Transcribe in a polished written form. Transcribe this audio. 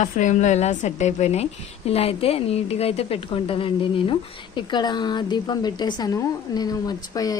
ఫ్రేమ్లో ఎలా సెట్ అయిపోయినాయి. ఇలా అయితే నీట్గా అయితే పెట్టుకుంటానండి నేను. ఇక్కడ దీపం పెట్టేశాను, నేను మర్చిపోయా.